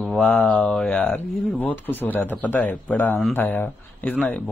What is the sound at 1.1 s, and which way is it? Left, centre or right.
Speech, left.